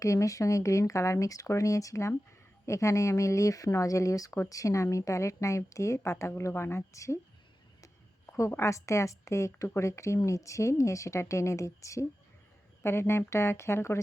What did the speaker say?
ক্রিমের সঙ্গে green colour mixed করে নিয়েছিলাম। এখানে আমি leaf nozzle use করছি না, আমি প্যালেট নাইফ দিয়ে পাতাগুলো বানাচ্ছি। খুব আস্তে আস্তে একটু করে ক্রিম নিচ্ছি, নিয়ে সেটা টেনে দিচ্ছি। প্যালেট নাইফটা খেয়াল করে।